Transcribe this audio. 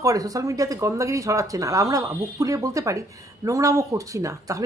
করে সোশ্যাল মিডিয়াতে গন্দাগিরি ছড়াচ্ছে না, আর আমরা বুক ফুলিয়ে বলতে পারি নোংরামো করছি না, তাহলে।